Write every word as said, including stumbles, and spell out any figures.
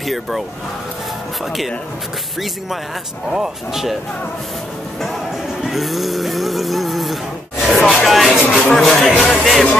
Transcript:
Here, bro. Fucking freezing my ass off and shit. So guys, the first drink of the day, bro.